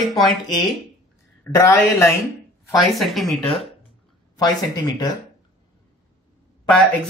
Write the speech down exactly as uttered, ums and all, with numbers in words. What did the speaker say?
Point A, draw a line five centimeter, five centimeter.